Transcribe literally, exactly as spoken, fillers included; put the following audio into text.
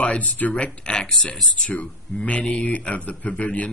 Provides direct access to many of the pavilions.